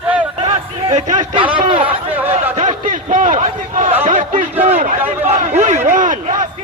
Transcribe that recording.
Justice for, justice for, justice for, we want.